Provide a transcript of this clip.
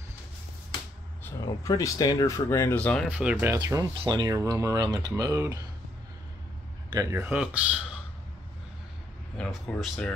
So pretty standard for Grand Design for their bathroom. Plenty of room around the commode. Got your hooks. And of course their